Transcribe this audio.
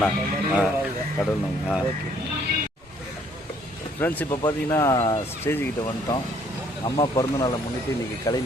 கடவுள். Okay friends, இப்போ பார்த்தீங்கன்னா ஸ்டேஜ் கிட்ட வந்துட்டோம். அம்மா பிறந்த நாளை முன்னிட்டு இன்றைக்கி கலை.